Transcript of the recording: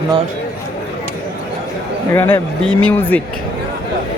আপনার এখানে B music.